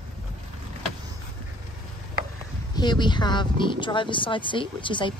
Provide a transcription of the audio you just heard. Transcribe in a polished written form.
Here we have the driver's side seat, which is a